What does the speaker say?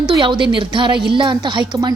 ಯಾವುದೇ ನಿರ್ಧಾರ ಇಲ್ಲ ಅಂತ ಹೈಕಮಾಂಡ್.